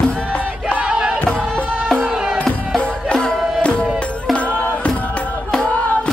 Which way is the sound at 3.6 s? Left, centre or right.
Left.